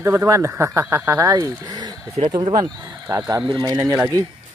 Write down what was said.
Teman-teman. Ya sudah teman-teman, kakak ambil mainannya lagi.